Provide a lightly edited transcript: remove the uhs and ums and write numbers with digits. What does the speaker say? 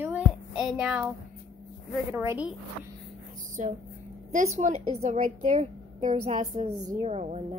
Do it, and now we're gonna ready. So this one is the right there. There's has a 0 in.